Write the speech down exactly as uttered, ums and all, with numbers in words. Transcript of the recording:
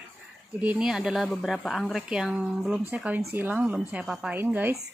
Jadi ini adalah beberapa anggrek yang belum saya kawin silang, belum saya papain guys.